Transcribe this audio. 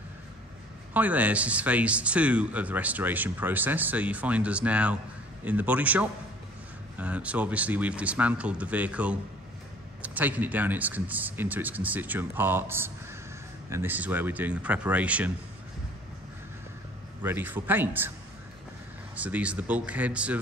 Hi there, this is phase two of the restoration process. So you find us now in the Bodyshop. So obviously we've dismantled the vehicle, taken it down into its constituent parts, and this is where we're doing the preparation ready for paint. So these are the bulkheads of